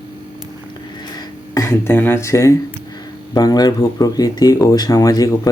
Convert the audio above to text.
দেন আছে বাংলার ভূপ্রকৃতি ও সামাজিক।